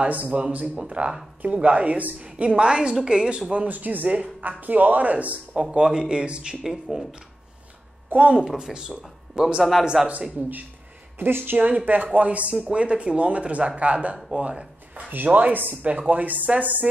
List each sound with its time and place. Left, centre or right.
0.1 s a woman's voice: right
3.6 s speech: right
5.6 s a woman's voice: right
6.6 s speech: centre
8.1 s a woman's voice: right
8.5 s a woman's voice: centre
9.9 s a man's voice: centre
11.1 s speech: right
11.5 s speech: right
15.0 s speech: right
15.8 s speech: right